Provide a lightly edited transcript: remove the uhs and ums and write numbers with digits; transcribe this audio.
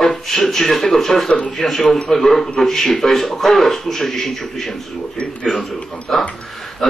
Od 30 czerwca 2008 roku do dzisiaj to jest około 160 tysięcy złotych z bieżącego konta.